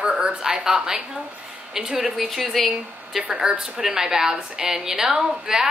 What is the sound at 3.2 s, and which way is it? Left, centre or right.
Speech, right.